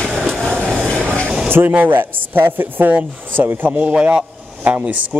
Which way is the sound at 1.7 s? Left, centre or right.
Right.